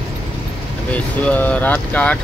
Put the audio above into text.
अभी रात का 8।